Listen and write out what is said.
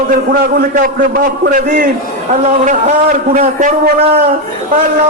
আমাদের গুনাহগুলিকে আপনি মাফ করে দিন। আল্লাহ, আমরা আর গুনাহ করবো না। আল্লাহ।